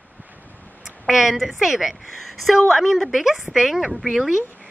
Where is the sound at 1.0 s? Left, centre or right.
Centre.